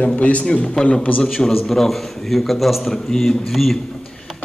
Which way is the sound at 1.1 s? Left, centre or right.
Left.